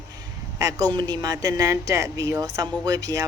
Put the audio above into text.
အဲကုမ္ပဏီမှာသင်တန်းတက်ပြီးတော့စာမေးပွဲဖြေရ။